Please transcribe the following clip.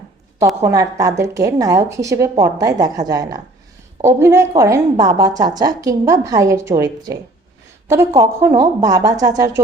তখন আর তাদেরকে নায়ক হিসেবে পর্দায় দেখা যায় না। অভিনয় করেন বাবা, চাচা কিংবা ভাইয়ের চরিত্রে। তবে কখনো বাবা চাচার।